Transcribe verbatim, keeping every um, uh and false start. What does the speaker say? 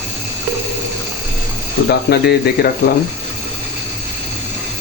তো ঢাকনা দিয়ে ডেকে রাখলাম।